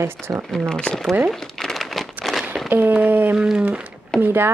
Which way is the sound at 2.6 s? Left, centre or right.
Right.